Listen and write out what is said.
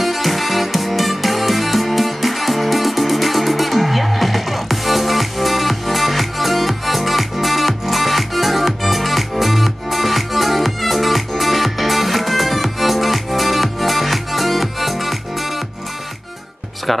Sekarang